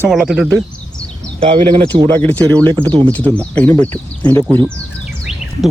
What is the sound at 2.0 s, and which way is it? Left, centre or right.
Speech, centre.